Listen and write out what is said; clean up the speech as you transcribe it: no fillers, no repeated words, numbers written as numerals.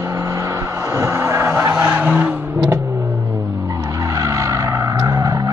(no speech)